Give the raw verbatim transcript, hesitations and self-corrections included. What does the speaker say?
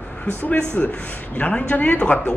フッ素ベースいらないんじゃねえとかって。